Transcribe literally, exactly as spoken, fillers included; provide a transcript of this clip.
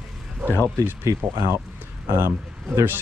to help these people out. Um, they're